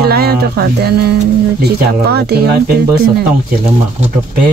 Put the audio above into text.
Lấy cho khỏi tiền. Đi chả là cái lái bên bờ sổ tông chỉ là mà hỗ trợ bé.